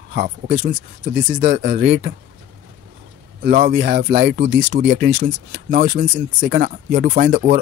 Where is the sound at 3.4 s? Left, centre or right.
Right.